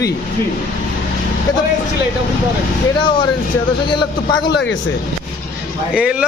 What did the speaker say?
Free. Orange ছিল, এটা কিন্তু অরেঞ্জ। এটাও অরেঞ্জ। দর্শক, এ লোক তো পাগল হয়ে গেছে। এই।